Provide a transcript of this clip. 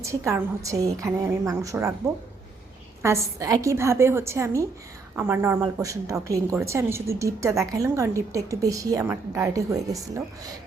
কারণ হচ্ছে এখানে আমি মাংস রাখবো। আর একইভাবে হচ্ছে আমি আমার নর্মাল পোর্শনটাও ক্লিন করেছি। আমি শুধু ডিপটা দেখাইলাম, কারণ ডিপটা একটু বেশি আমার ডার্টি হয়ে গেছিলো।